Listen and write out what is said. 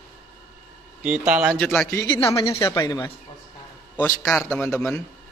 Kita lanjut lagi. Ini namanya siapa ini, Mas? Oscar. Oscar, teman-teman.